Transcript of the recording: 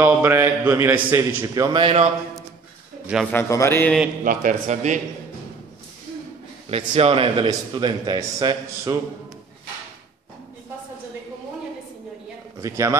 Ottobre 2016 più o meno, Gianfranco Marini, Laterza D, lezione delle studentesse su il passaggio dei comuni alle signorie. Vi chiamate?